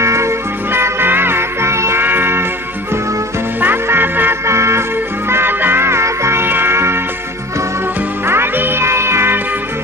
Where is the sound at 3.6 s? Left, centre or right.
Right.